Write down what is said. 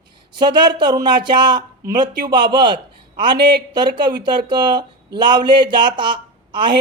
सदर तरुणाच्या मृत्यूबाबत अनेक तर्कवितर्क लावले जात आहे.